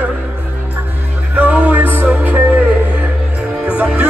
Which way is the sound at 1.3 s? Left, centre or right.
Right.